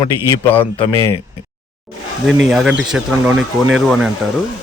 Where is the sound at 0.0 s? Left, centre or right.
Left.